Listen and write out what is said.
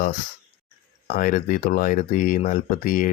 Das. 1947.